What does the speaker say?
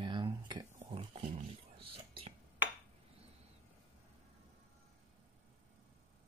Anche qualcuno di questi.